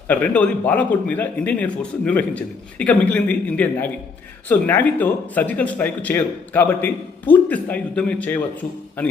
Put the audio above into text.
రెండవది బాలాకోట్ మీద Indian air force నిర్వహించింది. ఇక మిగిలింది Indian navy. So నేవీతో surgical strike చేయరు కాబట్టి పూర్తి స్థాయి యుద్ధమే చేయవచ్చు అని.